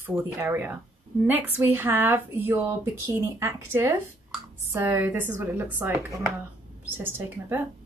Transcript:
For the area. Next we have your BikiniActive. So this is what it looks like on the test taken a bit.